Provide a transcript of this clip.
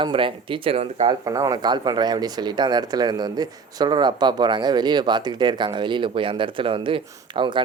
கிளம்புறேன், டீச்சர் வந்து கால் பண்ணால் உனக்கு கால் பண்ணுறேன் அப்படின்னு சொல்லிட்டு அந்த இடத்துல இருந்து வந்து சொல்கிற அப்பா போகிறாங்க. வெளியில் பார்த்துக்கிட்டே இருக்காங்க. வெளியில் போய் அந்த இடத்துல வந்து அவங்க.